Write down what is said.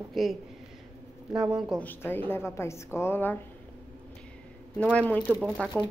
Porque Nauan gosta e leva pra escola. Não é muito bom tá com